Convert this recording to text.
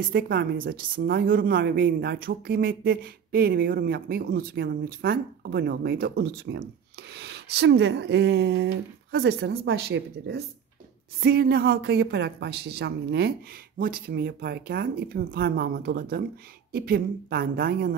Destek vermeniz açısından yorumlar ve beğeniler çok kıymetli. Beğeni ve yorum yapmayı unutmayalım lütfen. Abone olmayı da unutmayalım. Şimdi hazırsanız başlayabiliriz. Sihirli halka yaparak başlayacağım yine. Motifimi yaparken ipimi parmağıma doladım. İpim benden yana.